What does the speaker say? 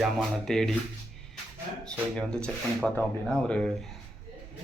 ஜாமான்லாம் தேடி. ஸோ இங்கே வந்து செக் பண்ணி பார்த்தோம் அப்படின்னா ஒரு.